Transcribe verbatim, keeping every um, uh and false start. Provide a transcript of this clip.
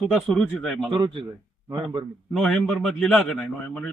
सुद्धा सुरूचीच आहे मला. सुरूचीच आहे, नोव्हेंबर मध्ये. नोव्हेंबर मधली लागण आहे, नोव्हेंबर.